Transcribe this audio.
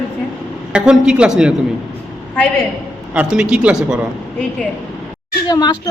এখন কি ক্লাস নিলে তুমি? ফাইভে। আর তুমি কি ক্লাসে পড়ো? এইটে। যে মাস্টার।